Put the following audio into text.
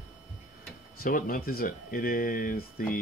So what month is it? It is the